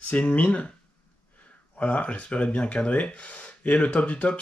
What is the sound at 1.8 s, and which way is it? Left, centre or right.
Speech, left.